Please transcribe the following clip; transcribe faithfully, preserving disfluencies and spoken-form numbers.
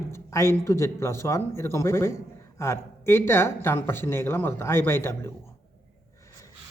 I into Z plus one এরকম হবে। আর এইটা ডান পাশে নিয়ে গেলাম, অর্থাৎ I by W.